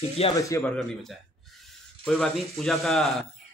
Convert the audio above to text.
टिकिया बची है, बर्गर नहीं बचा है। कोई बात नहीं, पूजा का।